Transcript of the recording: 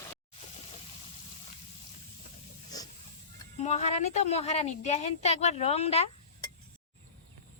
মহারানী তো মহারানী, দেখেন তো একবার রংটা।